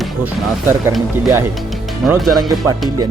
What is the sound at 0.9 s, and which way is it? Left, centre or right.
Speech, centre.